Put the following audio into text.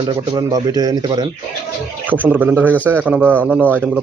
করতে পারেন বা বেটে নিতে পারেন। খুব সুন্দর ব্লেন্ডার হয়ে গেছে। এখন আমরা অন্যান্য আইটেমগুলো।